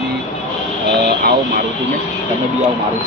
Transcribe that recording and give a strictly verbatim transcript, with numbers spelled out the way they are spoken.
आओ मारुति में, તમે બી આવો મારુતિ.